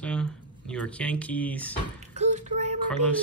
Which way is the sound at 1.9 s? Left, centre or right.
Centre.